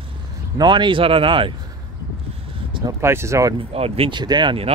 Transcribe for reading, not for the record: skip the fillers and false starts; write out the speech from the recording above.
90s, I don't know. It's not places I'd venture down, you know.